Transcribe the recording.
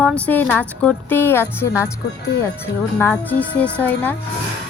সে নাচ করতেই আছে, নাচ করতেই আছে, ওর নাচই শেষ হয় না।